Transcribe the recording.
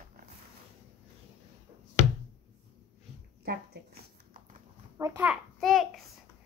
Tactics. More tactics.